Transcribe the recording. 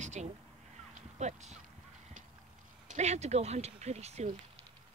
But they have to go hunting pretty soon.